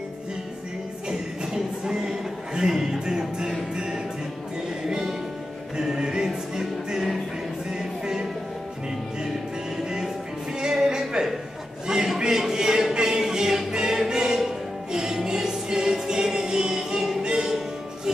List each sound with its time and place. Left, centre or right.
1.0 s a sound: centre
3.7 s music: centre
9.8 s music: centre
11.9 s a sound: centre
12.9 s choir: centre
14.9 s music: centre